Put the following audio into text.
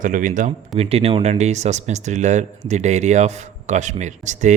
కథలు విందాం. వింటూనే ఉండండి suspense thriller the diary of Kashmir. నచ్చితే.